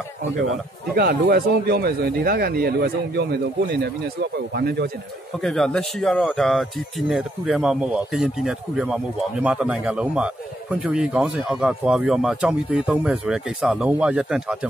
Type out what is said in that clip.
ဟုတ်ကဲ့ပါ။ဒီကလိုအပ်ဆုံးပြောမယ်ဆိုရင်ဒေသခံတွေရဲ့လိုအပ်ဆုံးပြောမယ်ဆိုကိုယ့်အနေနဲ့ပြည်နယ်အစိုးရအဖွဲ့ကိုဘာများပြောချင်လဲ။ ဟုတ်ကဲ့ဗျလက်ရှိကတော့ဒါဒီပြည်နယ်တစ်ခုတည်းမှမဟုတ်ပါဘူးကရင်ပြည်နယ်တစ်ခုတည်းမှမဟုတ်ပါဘူးမြန်မာတနိုင်ငံလုံးမှာဖွံ့ဖြိုးရေးခေါင်းစဉ်အောက်ကသွားပြီးတော့မှကျောက်မီးသွေးသုံးမယ်ဆိုတဲ့ကိစ္စလုံးဝရပ်တန့်ထားတဲ့။